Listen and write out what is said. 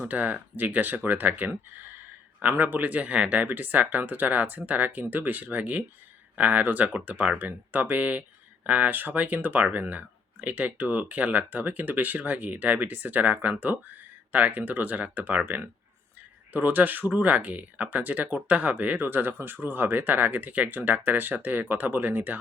প্রশ্নটা জিজ্ঞাসা করে থাকেন। আমরা বলি যে হ্যাঁ, ডায়াবেটিসে আক্রান্ত যারা আছেন তারা কিন্তু বেশিরভাগই রোজা করতে পারবেন। তবে সবাই কিন্তু পারবেন না। এটা একটু খেয়াল রাখতে হবে। কিন্তু বেশিরভাগই ডায়াবেটিসে যারা আক্রান্ত তারা কিন্তু রোজা রাখতে পারবেন। তো রোজা শুরুর আগে আপনার যেটা করতে হবে, রোজা যখন শুরু হবে তার আগে থেকে একজন ডাক্তারের সাথে কথা বলে নিতে।